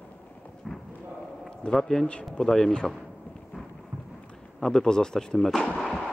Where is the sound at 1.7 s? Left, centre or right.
Centre.